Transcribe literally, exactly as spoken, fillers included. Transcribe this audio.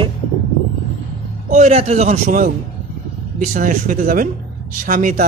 ওই রাত্রে যখন সময় বিছানায় শুতে যাবেন, স্বামী তার।